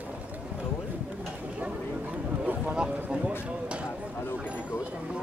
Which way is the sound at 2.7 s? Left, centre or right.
Centre.